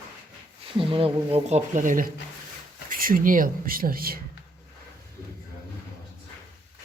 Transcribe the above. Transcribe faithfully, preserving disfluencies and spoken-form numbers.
Amına koyayım, kapılar öyle. Küçüğü niye yapmışlar ki?